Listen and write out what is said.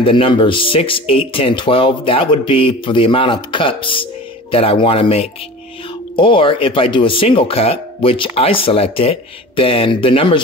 The numbers 6, 8, 10, 12, that would be for the amount of cups that I want to make. Or if I do a single cup, which I selected, then the numbers